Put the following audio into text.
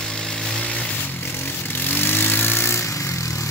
(no speech)